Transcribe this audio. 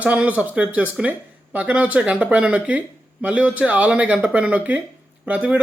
ఛానల్ను సబ్స్క్రైబ్ చేసుకుని పక్కనే వచ్చే గంట పైన నొక్కి, మళ్ళీ వచ్చే ఆల్ అనే గంట పైన నొక్కి ప్రతి వీడియో.